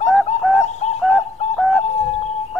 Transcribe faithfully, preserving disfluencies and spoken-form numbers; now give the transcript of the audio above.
(no speech)